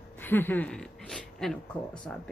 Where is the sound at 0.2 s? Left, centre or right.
Centre.